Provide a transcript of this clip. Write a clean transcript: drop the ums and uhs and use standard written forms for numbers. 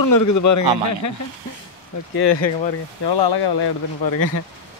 இருக்குது பாருங்க. ஆமாங்க. ஓகே, இங்க பாருங்க எவ்வளோ அழகா விளையாடுதுன்னு பாருங்க.